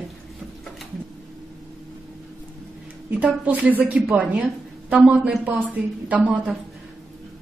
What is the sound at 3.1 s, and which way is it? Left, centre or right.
A woman's voice, right.